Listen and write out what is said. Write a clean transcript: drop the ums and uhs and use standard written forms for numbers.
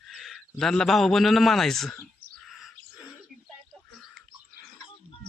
त्यांना भाऊ बनवून मानायचं.